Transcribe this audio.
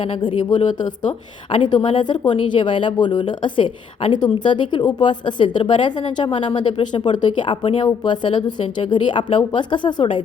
घरी बोलवत असतो आणि तुम्हाला जर कोणी जेवायला बोलवलं असेल आणि तुमचा देखील उपवास असेल तर बऱ्याच जणांच्या मनामध्ये प्रश्न पडतो की आपण या उपवासाला दुसऱ्यांच्या घरी आपला उपवास कसा सोडायचा.